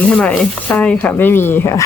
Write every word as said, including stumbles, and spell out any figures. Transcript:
ใช่ไหม ใช่ค่ะ ไม่มีค่ะ